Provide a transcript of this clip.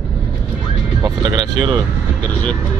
Пофотографирую. Держи.